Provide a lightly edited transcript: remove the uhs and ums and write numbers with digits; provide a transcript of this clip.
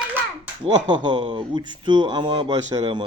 Wow, uçtu ama başaramadı.